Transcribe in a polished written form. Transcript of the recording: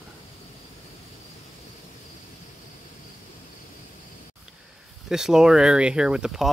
This lower area here with the